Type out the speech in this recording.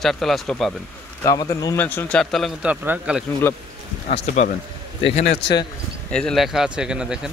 চারতলা আসতেও পাবেন। তো আমাদের নূর ম্যানশন চারতলা কিন্তু আপনারা কালেকশনগুলো আসতে পাবেন। তো এখানে হচ্ছে এই যে লেখা আছে, এখানে দেখেন।